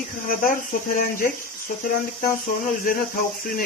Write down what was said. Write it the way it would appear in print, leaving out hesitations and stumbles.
Kadar sotelenecek. Sotelendikten sonra üzerine tavuk suyunu